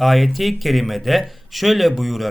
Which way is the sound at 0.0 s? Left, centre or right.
Centre.